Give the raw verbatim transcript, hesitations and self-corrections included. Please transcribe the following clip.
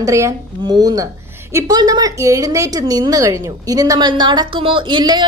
ചന്ദ്രയാൻ മൂന്ന്. ഇപ്പോൾ നമ്മൾ എഴുന്നേറ്റ് നിന്ന് കഴിഞ്ഞു. ഇനി നമ്മൾ നടക്കുമോ ഇല്ലയോ?